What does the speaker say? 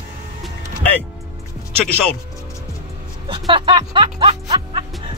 Hey, check your shoulder.